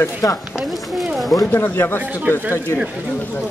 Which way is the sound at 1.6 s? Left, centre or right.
Left.